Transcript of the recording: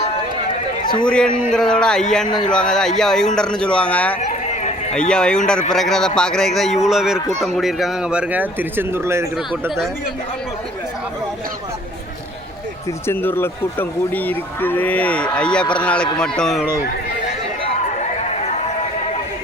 சூரியனுங்கிறத விட ஐயான்னு தான் சொல்லுவாங்க. அது ஐயா வைகுண்டர்னு சொல்லுவாங்க. ஐயா வைகுண்டர் பிறக்கிறத பார்க்குறதுக்கு தான் இவ்வளோ பேர் கூட்டம் கூடியிருக்காங்க. அங்கே பாருங்கள், திருச்செந்தூரில் இருக்கிற கூட்டத்தை. திருச்செந்தூரில் கூட்டம் கூடி இருக்குது ஐயா பிறந்த நாளுக்கு மட்டும் இவ்வளோ.